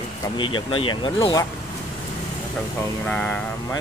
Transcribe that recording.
Cọng dây giật nó vàng ính luôn á. Thường thường là mấy.